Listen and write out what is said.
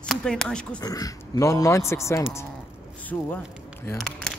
So dein Arsch kostet 99 Cent. So, wa? Ja.